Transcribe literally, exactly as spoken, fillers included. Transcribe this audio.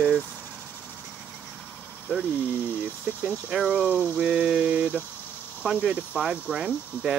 Is thirty-six inch arrow with hundred five gram that.